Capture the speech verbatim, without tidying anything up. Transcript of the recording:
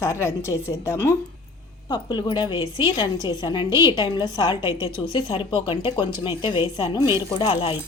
Run చేసేద్దాము. పప్పులు కూడా వేసి రన్ చేశానండి. ఈ టైంలో సాల్ట్ అయితే చూసి సరిపోకంటే కొంచెం అయితే వేసాను. మీరు కూడా అలా అయితే.